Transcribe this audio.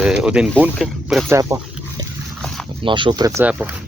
Один бункер прицепа, нашого прицепа.